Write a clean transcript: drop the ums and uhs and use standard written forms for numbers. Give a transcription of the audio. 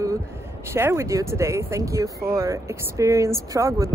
Share with you today. Thank you for experience Prague with